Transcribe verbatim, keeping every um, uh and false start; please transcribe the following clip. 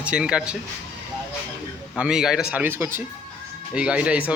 Chain কাটছে। আমি এই গাড়িটা সার্ভিস করছি। এই গাড়িটা এইসব।